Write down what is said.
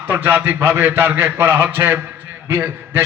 আন্তর্জাতিকভাবে টার্গেট করা হচ্ছে।